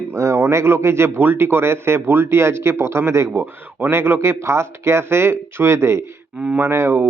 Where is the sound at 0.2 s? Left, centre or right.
Right.